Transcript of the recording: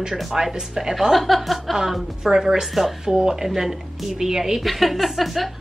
Ibis Forever. Forever is spelled 4 and then EVA because